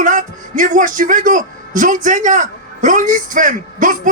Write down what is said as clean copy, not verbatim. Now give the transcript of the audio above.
Lat niewłaściwego rządzenia rolnictwem, gospodarstwem.